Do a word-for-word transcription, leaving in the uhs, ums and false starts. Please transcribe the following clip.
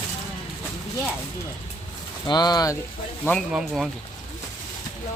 ఇదిగే ఇదిగో. ఆ, అది మామకి మామకి మామకి.